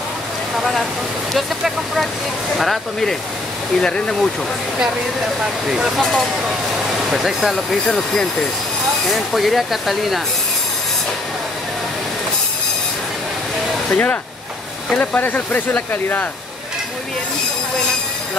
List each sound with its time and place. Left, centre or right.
0.6 s speech: centre
5.7 s speech: centre
13.9 s speech: left